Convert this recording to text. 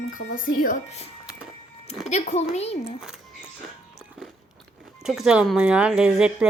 Kafası yok. Bir de kolunu yiyeyim mi? Çok güzel ama ya, lezzetli.